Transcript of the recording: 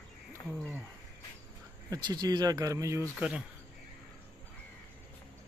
तो अच्छी चीज़ है, घर में यूज़ करें।